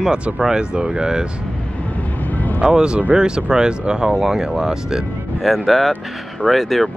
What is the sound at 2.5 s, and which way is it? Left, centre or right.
Speech, centre.